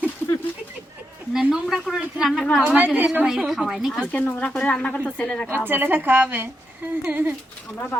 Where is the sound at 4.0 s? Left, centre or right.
Centre.